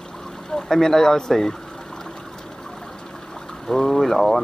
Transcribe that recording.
ហើយមានអីឲ្យស៊ីអូយល្អ។